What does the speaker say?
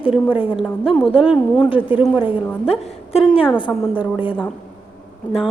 திருமுறைகளில் வந்து முதல் 3 திருமுறைகள் வந்து திருஞான சம்பந்தருடையதாம்.